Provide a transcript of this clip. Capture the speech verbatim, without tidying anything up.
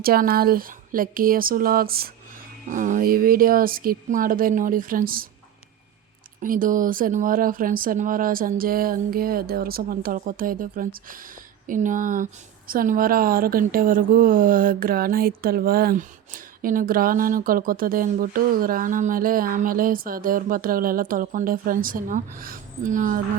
Channel lucky S vlogs. ಈ video skip ಮಾಡದೆ ನೋಡಿ ಫ್ರೆಂಡ್ಸ್. ಇದು ಶನಿವಾರ ಫ್ರೆಂಡ್ಸ್. ಶನಿವಾರ ಸಂಜೆ ಹಂಗೆ ದೇವ್ರ ಸಾಮಾನು ತೊಳ್ಕೊತಾ ಇದ್ದೆ ಫ್ರೆಂಡ್ಸ್. ಇನ್ನು ಶನಿವಾರ ಆರು ಗಂಟೆವರೆಗೂ ಗ್ರಹಣ ಇತ್ತಲ್ವ, ಇನ್ನು ಗ್ರಹಣನೂ ಕಳ್ಕೊತದೆ ಅಂದ್ಬಿಟ್ಟು ಗ್ರಹಣ ಮೇಲೆ ಆಮೇಲೆ ಸ ದೇವ್ರ ಪಾತ್ರೆಗಳೆಲ್ಲ ತೊಳ್ಕೊಂಡೆ ಫ್ರೆಂಡ್ಸ್. ಇನ್ನು.